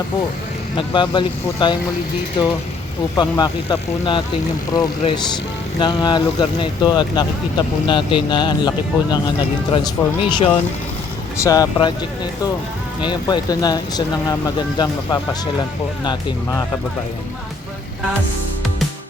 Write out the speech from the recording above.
Po, nagbabalik po tayo muli dito upang makita po natin yung progress ng lugar na ito at nakikita po natin na ang laki po ng naging transformation sa project na ito. Ngayon po, ito na isa na nga magandang mapapasyalan po natin, mga kababayan.